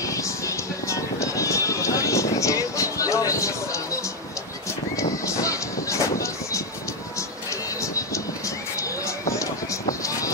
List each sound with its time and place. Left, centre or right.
0.0 s music: left
4.9 s horse: left
7.8 s vehicle: left
8.7 s a sound: left